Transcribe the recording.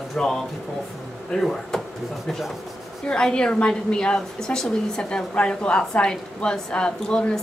Draw people from everywhere. So good job. Your idea reminded me of, especially when you said the ride will go outside, was the Wilderness.